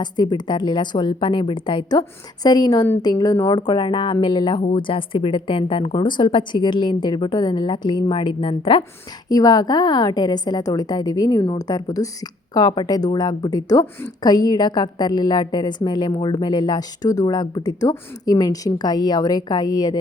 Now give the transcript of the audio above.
ಜಾಸ್ತಿ ಬಿಡ್ತಾ ಇರಲಿಲ್ಲ, ಸ್ವಲ್ಪನೇ ಬಿಡ್ತಾಯಿತ್ತು. ಸರಿ, ಇನ್ನೊಂದು ತಿಂಗಳು ನೋಡ್ಕೊಳ್ಳೋಣ, ಆಮೇಲೆಲ್ಲ ಹೂವು ಜಾಸ್ತಿ ಬಿಡುತ್ತೆ ಅಂತ ಅಂದ್ಕೊಂಡು ಸ್ವಲ್ಪ ಚಿಗುರ್ಲಿ ಅಂತ ಹೇಳ್ಬಿಟ್ಟು ಅದನ್ನೆಲ್ಲ ಕ್ಲೀನ್ ಮಾಡಿದ ನಂತರ ಇವಾಗ ಟೆರೆಸ್ ಎಲ್ಲ ತೊಳಿತಾ ಇದ್ದೀವಿ. ನೀವು ನೋಡ್ತಾ ಇರ್ಬೋದು, ಸಿಕ್ಕಾಪಟ್ಟೆ ಧೂಳಾಗ್ಬಿಟ್ಟಿತ್ತು. ಕೈ ಇಡೋಕ್ಕಾಗ್ತಾ ಇರಲಿಲ್ಲ ಟೆರೆಸ್ ಮೇಲೆ, ಮೋಲ್ಡ್ ಮೇಲೆಲ್ಲ ಅಷ್ಟು ಧೂಳಾಗ್ಬಿಟ್ಟಿತ್ತು. ಈ ಮೆಣಸಿನ್ಕಾಯಿ, ಅವರೆಕಾಯಿ.